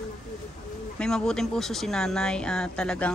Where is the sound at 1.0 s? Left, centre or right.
Centre.